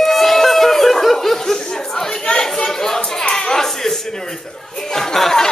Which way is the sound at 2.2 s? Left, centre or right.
Left.